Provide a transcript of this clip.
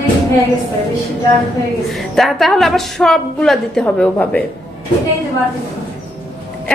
হয়ে গেছে, বেশি ডার্ক হয়ে গেছে। তাহলে আবার সবগুলা দিতে হবে ওভাবে। এটাই তো বাদ দিব।